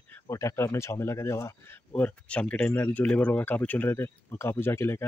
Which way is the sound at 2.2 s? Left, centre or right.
Left.